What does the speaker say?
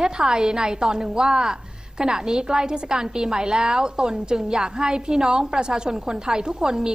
ทศไทยในตอนหนึ่งว่า ขณะนี้ใกล้เทศกาลปีใหม่แล้ว ตนจึงอยากให้พี่น้องประชาชนคนไทยทุกคนมี